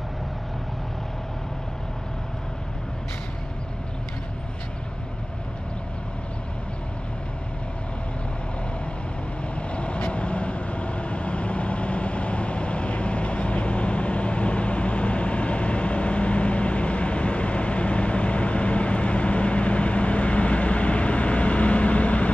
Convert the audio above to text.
(no speech)